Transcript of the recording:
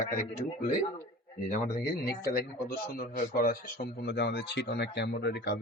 একটু খুলে এই জামাটা দেখে নেকটা দেখেন কত সুন্দরভাবে করা আছে। সম্পূর্ণ জামাতে ছিট অনেক এমব্রয়ডারি কাজ।